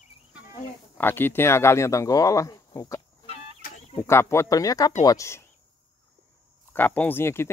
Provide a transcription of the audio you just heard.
Aqui tem a galinha da Angola. O capote, pra mim é capote. O capãozinho aqui tem.